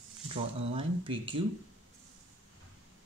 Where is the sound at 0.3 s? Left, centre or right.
Centre.